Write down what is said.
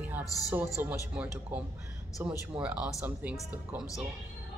We have so much more to come, so much more awesome things to come. So.